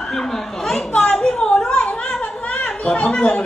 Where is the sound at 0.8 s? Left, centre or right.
Left.